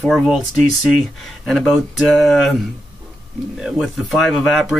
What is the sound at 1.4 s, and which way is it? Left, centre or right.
Speech, centre.